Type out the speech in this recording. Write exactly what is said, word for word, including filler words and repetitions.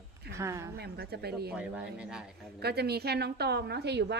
ค่ะ น้องแหม่มก็จะไปเรียน ปล่อยไว้ไม่ได้ครับ ก็จะมีแค่น้องตองเนาะที่อยู่บ้าน